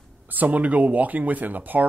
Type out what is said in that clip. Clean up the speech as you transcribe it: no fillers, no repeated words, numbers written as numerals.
Someone to go walking with in the park.